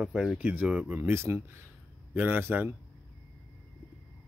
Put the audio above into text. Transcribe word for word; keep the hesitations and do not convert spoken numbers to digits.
Find the kids were missing. You understand?